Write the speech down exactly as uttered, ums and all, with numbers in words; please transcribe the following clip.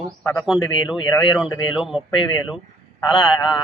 పదకొండు వేలు, ఇరవై రెండు వేలు, ముప్పై వేలు అలా.